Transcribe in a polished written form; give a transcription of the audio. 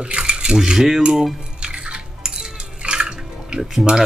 O gelo. Olha que maravilha.